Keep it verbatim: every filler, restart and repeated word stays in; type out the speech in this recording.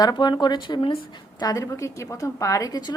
পদার্পণ করেছিল, মিনস চাঁদের বুকে কে প্রথম পা রেখেছিল?